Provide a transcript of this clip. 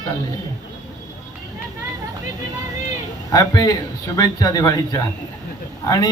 चालले. हॅपी, शुभेच्छा दिवाळीच्या. आणि.